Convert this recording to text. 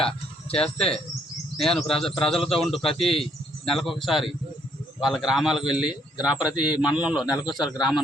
చేస్తే నేను ప్రజలతో ఉంటూ ప్రతి నెలకొకసారి వాళ్ళ గ్రామాలకు వెళ్ళి ప్రతి మండలంలో నెలకొకసారి గ్రామానికి.